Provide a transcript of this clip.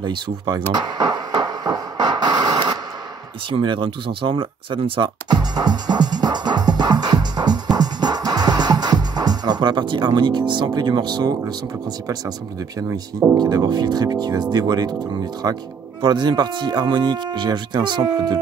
Là, il s'ouvre par exemple. Et si on met la drum tous ensemble, ça donne ça. Alors pour la partie harmonique samplée du morceau, le sample principal c'est un sample de piano ici, qui est d'abord filtré puis qui va se dévoiler tout au long du track. Pour la deuxième partie harmonique, j'ai ajouté un sample de